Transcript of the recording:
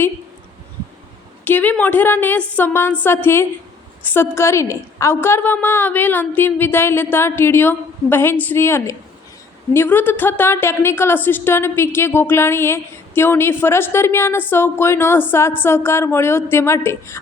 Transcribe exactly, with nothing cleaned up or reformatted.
કેવી મોઢેરાને સન્માન સાથે સત્કારીને આવકારવામાં આવેલ. અંતિમ વિદાય લેતા ટીડીઓ બહેનશ્રી અને નિવૃત્ત થતા technical assistant PK ગોકલાણીએ તેઓની ફરજ દરમિયાન સૌ કોઈનો સાથ સહકાર મળ્યો તે માટે.